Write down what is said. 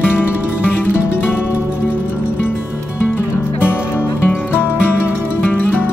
(no speech)